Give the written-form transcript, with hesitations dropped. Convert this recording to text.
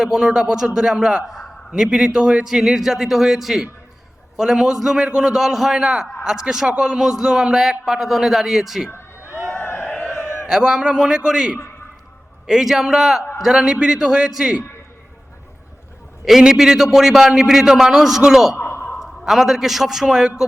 15টা বছর ধরে আমরা নিপীড়িত হয়েছি, নির্যাতিত হয়েছি। ফলে মজলুমের কোনো দল হয় না। আজকে সকল মজলুম আমরা এক পাটাতনে দাঁড়িয়েছি এবং আমরা মনে করি এই যে আমরা যারা নিপীড়িত হয়েছি, এই নিপীড়িত পরিবার, নিপীড়িত মানুষগুলো আমাদেরকে সবসময় ঐক্য।